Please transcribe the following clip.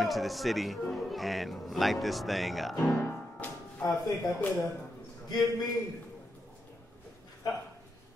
Into the city and light this thing up. I think I better get me.